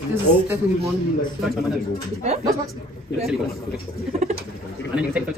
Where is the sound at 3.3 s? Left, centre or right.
Centre.